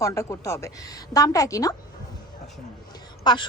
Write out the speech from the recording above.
Contact করতে হবে। দামটা একই না? 590। 500।